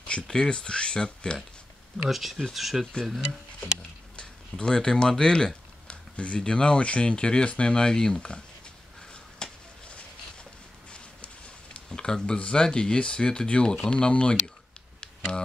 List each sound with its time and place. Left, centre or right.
0.0 s speech: centre
2.0 s speech: centre
3.2 s speech: centre
4.2 s speech: centre
9.1 s a sound: left
12.4 s speech: left